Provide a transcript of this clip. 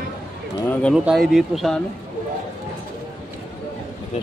Gano'n tayo dito sa ano. Ito.